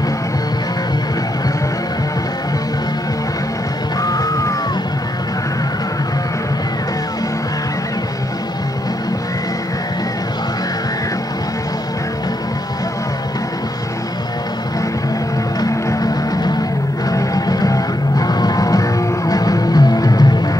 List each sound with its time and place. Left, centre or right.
4.0 s music: left
15.6 s music: left